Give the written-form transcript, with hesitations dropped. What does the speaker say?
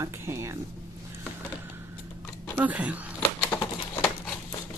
Can. Okay.